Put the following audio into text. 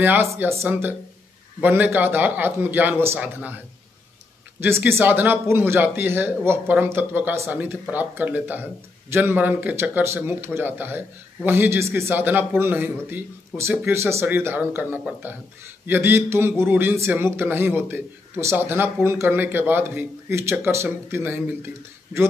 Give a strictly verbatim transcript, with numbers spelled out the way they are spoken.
संन्यास या संत बनने का आधार आत्मज्ञान व साधना है। जिसकी साधना पूर्ण हो जाती है वह परम तत्व का सानिध्य प्राप्त कर लेता है, जन्म मरण के चक्कर से मुक्त हो जाता है। वहीं जिसकी साधना पूर्ण नहीं होती उसे फिर से शरीर धारण करना पड़ता है। यदि तुम गुरु ऋण से मुक्त नहीं होते तो साधना पूर्ण करने के बाद भी इस चक्कर से मुक्ति नहीं मिलती। जो।